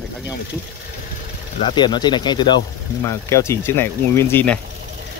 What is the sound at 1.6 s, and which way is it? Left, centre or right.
Speech, centre.